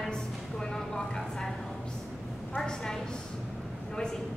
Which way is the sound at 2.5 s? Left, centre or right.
Centre.